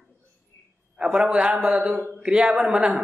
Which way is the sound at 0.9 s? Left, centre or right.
Centre.